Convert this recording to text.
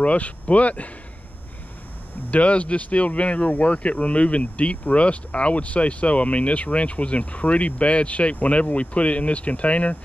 Brush, but does distilled vinegar work at removing deep rust? I would say so. I mean, this wrench was in pretty bad shape whenever we put it in this container.